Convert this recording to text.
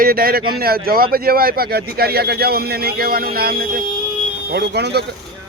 એ direct અમને જવાબ જ એવા આપ્યા કે અધિકારી આગળ જાઓ, અમને નહીં કહેવાનું ના અમને તે. થોડું ઘણું તો.